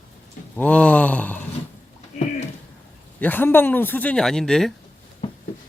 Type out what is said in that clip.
와, 야, 한방눈 수준이 아닌데?